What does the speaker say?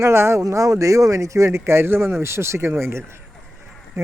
നിങ്ങൾ ആ ഒന്നാമത് ദൈവം എനിക്ക് വേണ്ടി കരുതുമെന്ന് വിശ്വസിക്കുന്നുവെങ്കിൽ.